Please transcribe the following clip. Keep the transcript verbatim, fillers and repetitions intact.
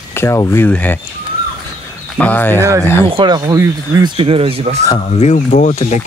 क्या व्यू है। आए हाय। व्यू खड़ा व्यू स्पिनर जी बस। हाँ, व्यू बहुत, लेकिन।